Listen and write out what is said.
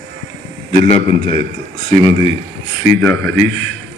ജില്ലാ പഞ്ചായത്ത് ശ്രീമതി ശ്രീജ ഹരീഷ്.